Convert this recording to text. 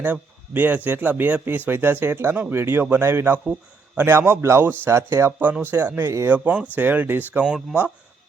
એને બે જેટલા બે પીસ વધ્યા છે એટલાનો વિડીયો બનાવી નાખું. અને આમાં બ્લાઉઝ સાથે આપવાનું છે અને એ પણ સેલ ડિસ્કાઉન્ટમાં.